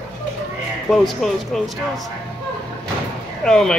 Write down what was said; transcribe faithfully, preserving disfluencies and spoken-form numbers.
Close, close, close, close. Oh my.